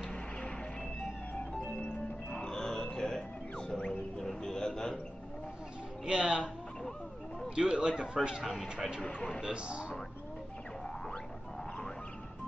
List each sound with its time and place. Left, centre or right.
2.3 s music: centre
4.2 s a sound: centre
6.0 s music: right
7.4 s speech: right